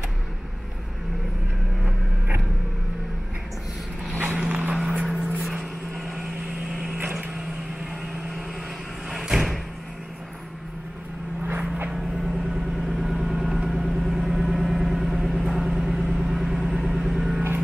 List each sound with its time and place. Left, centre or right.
4.5 s vehicle: right
4.9 s vehicle: centre
9.1 s a sound: centre
11.9 s vehicle: centre